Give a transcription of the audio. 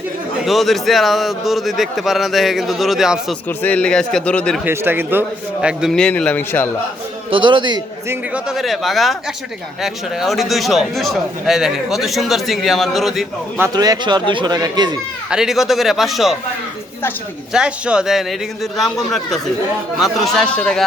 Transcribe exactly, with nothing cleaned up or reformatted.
দরদির চেহারা দরদি দেখতে পারে না দেখে কিন্তু দরদি আফসোস করছে, এর লিগে আজকে দরদির ফেসটা কিন্তু একদম নিয়ে নিলাম ইনশাআল্লাহ। তো দরদি চিংড়ি কত করে বাগা? একশো টাকা। একশো টাকা। ওটি দুইশো। দুইশো। এই দেখেন কত সুন্দর চিংড়ি আমার দরদির, মাত্র একশো আর দুইশো টাকা কেজি। আর এটি কত করে? পাঁচশো। চারশো টাকা। চারশো। দেন এটি কিন্তু দাম কম রাখতেছে, মাত্র চারশো টাকা।